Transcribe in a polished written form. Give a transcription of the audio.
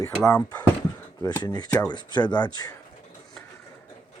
Lamp, które się nie chciały sprzedać.